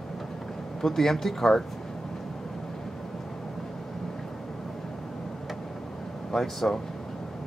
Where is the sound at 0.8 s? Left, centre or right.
Centre.